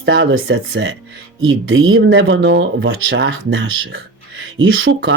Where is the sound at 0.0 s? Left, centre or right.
Right.